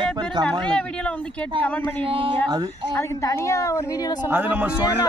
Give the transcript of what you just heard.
நிறைய வீடியோல வந்து கேட்டு கமெண்ட் பண்ணிருந்தீங்க. அதுக்கு தனியா ஒரு வீடியோல அது நம்ம சொல்ல.